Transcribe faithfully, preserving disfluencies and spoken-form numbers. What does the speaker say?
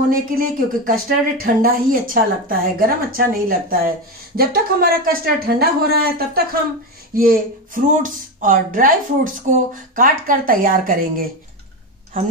होने के लिए, क्योंकि कस्टर्ड ठंडा ही अच्छा लगता है, गर्म अच्छा नहीं लगता है। जब तक हमारा कस्टर्ड ठंडा हो रहा है तब तक हम ये फ्रूट्स और ड्राई फ्रूट्स को काट कर तैयार करेंगे।